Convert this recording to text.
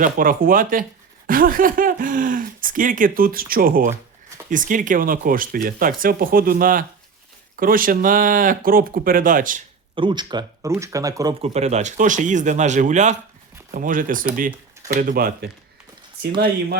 Порахувати, скільки тут чого і скільки воно коштує. Так, це, походу, коротше, на коробку передач. Ручка. Ручка на коробку передач. Хто ще їздить на Жигулях, то можете собі придбати. Ціна її.